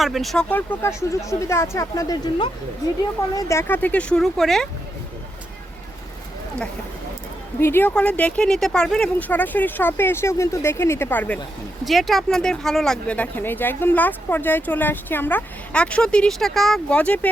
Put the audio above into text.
পারবেন। সকল প্রকার সুযোগ সুবিধা আছে আপনাদের জন্য। ভিডিও কলে দেখা থেকে শুরু করে দেখেন, ভিডিও কলে দেখে নিতে পারবেন এবং সরাসরি শপে এসেও কিন্তু দেখে নিতে পারবেন, যেটা আপনাদের ভালো লাগবে। দেখেন এই যে একদম লাস্ট পর্যায়ে চলে আসছি আমরা। 130 টাকা গজে।